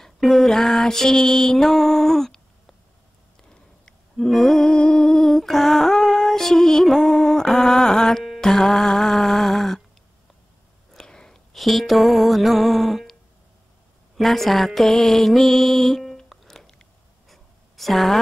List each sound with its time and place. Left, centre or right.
0.0 s mantra: centre
3.8 s a sound: centre
7.1 s music: centre
10.9 s chewing: centre
11.5 s mantra: centre
14.1 s mantra: centre
16.3 s music: centre
17.3 s a sound: centre